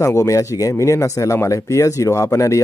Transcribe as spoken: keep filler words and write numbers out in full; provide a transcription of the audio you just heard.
ဆောင်ဂိုးမရရှိခင်မိနစ်နှစ်ဆယ်လောက်မှာလည်း P S G တို့ဟာပနတီ